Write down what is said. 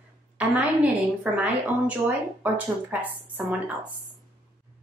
Am I knitting for my own joy or to impress someone else?